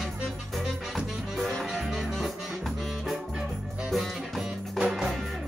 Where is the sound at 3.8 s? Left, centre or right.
Centre.